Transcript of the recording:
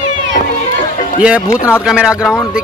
ये है भूतनाथ का मेरा ग्राउंड।